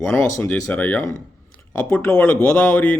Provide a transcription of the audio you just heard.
వనవాసం చేశారయ్యా. అప్పట్లో వాళ్ళు గోదావరి